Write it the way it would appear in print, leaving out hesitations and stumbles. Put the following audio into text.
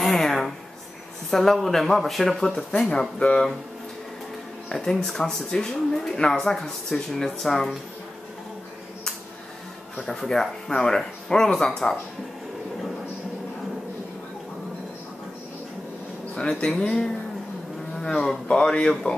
Damn. Since I leveled him up, I should have put the thing up. I think it's Constitution, maybe? No, it's not Constitution. It's, fuck, I forgot. No, whatever. We're almost on top. Is there anything here? I have a body of bone.